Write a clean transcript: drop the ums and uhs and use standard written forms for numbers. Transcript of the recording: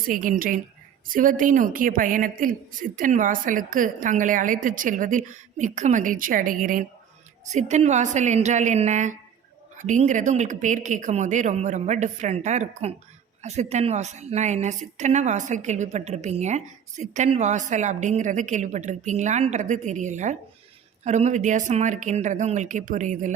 செய்கின்றேன். சிவத்தை நோக்கிய பயணத்தில் சித்தன் வாசலுக்கு தங்களை அழைத்துச் செல்வதில் மிக்க மகிழ்ச்சி அடைகிறேன். சித்தன் வாசல் என்றால் என்ன அப்படிங்கிறது உங்களுக்கு பேர் கேட்கும் போதே ரொம்ப ரொம்ப டிஃப்ரெண்ட்டாக இருக்கும். சித்தன் வாசல்னால் என்ன? சித்தன வாசல் கேள்விப்பட்டிருப்பீங்க, சித்தன் வாசல் அப்படிங்கிறது கேள்விப்பட்டிருப்பீங்களான்றது தெரியலை. ரொம்ப வித்தியாசமாக இருக்கின்றது உங்களுக்கே புரியுதுல்ல.